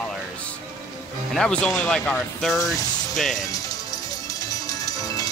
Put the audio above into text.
And that was only like our third spin.